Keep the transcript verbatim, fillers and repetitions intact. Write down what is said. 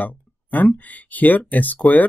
And here s square.